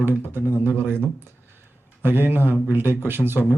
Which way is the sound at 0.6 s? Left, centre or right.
Right.